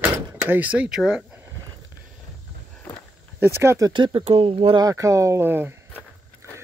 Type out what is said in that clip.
AC truck. It's got the typical, what I call